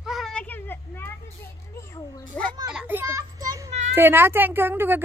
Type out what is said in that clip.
Man kan mærke vinden i hovedet. Det er nok den gynge, du kan.